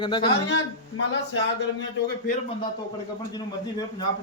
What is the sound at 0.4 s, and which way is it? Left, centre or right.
A man's voice, left.